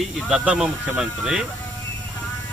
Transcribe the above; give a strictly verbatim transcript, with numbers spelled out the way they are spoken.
ఈ దద్దమ్మ ముఖ్యమంత్రి.